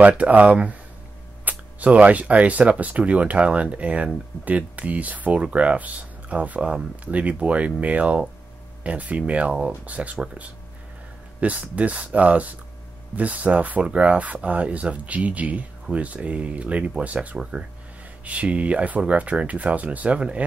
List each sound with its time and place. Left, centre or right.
0.2 s speech: right
11.4 s speech: right